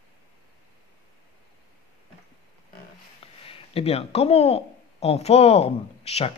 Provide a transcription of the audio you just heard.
Eh bien, comment on forme chaque